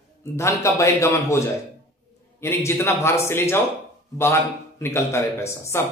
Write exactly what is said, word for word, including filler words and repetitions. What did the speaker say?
धन का बहिर्गमन हो जाए, यानी जितना भारत से ले जाओ बाहर निकलता रहे पैसा सब।